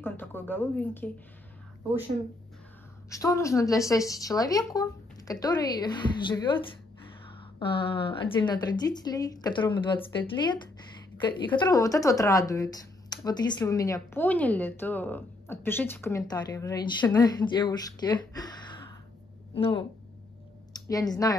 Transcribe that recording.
Он такой голубенький. В общем, что нужно для счастья человеку, который живет отдельно от родителей, которому 25 лет, и которого вот это вот радует. Вот если вы меня поняли, то отпишите в комментариях, женщины, девушки. Ну, я не знаю.